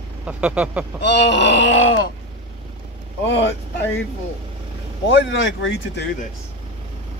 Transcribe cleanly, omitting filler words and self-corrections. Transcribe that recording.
Oh, it's painful. Why did I agree to do this?